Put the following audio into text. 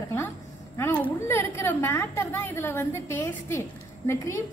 இருக்கலாம். ஆனால் உள்ளே இருக்கிற மேட்டர் தான் இதில் வந்து டேஸ்ட்டு. இந்த க்ரீம்.